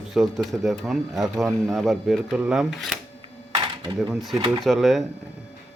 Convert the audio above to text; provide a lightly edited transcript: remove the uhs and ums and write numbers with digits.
চলতেছে দেখুন। এখন আবার বের করলাম, দেখুন সিটও চলে।